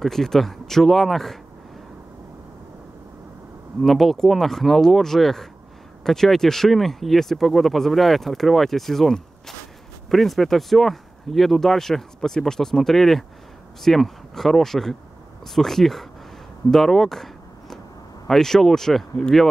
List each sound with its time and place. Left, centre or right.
0.0 s speech: centre
3.8 s speech: centre